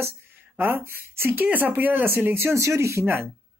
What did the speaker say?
¿Ah? Si quieres apoyar a la selección, sé original.